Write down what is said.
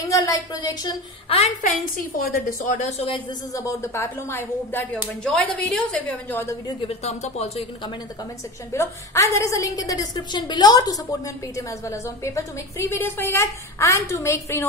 Finger-like projection and fancy for the disorder. So guys, this is about the papilloma. I hope that you have enjoyed the video. So if you have enjoyed the video, give it a thumbs up. Also, you can comment in the comment section below, and there is a link in the description below to support me on Paytm as well as on PayPal to make free videos for you guys and to make free